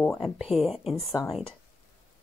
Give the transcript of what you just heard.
And peer inside.